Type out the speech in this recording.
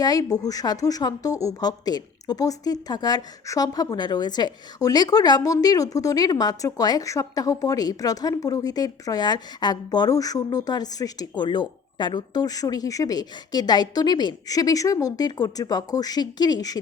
বহু সাধু সন্ত ও ভক্তের উপস্থিত থাকার সম্ভাবনা রয়েছে। উল্লেখ্য, রাম মন্দির উদ্বোধনের মাত্র কয়েক সপ্তাহ পরেই প্রধান পুরোহিতের প্রয়াণ এক বড় শূন্যতার সৃষ্টি করল। তার উত্তরসূরি হিসেবে কে দায়িত্ব নেবেন সে বিষয়ে মন্দির কর্তৃপক্ষ শিগগিরই।